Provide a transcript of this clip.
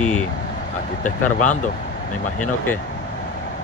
Y aquí está escarbando. Me imagino que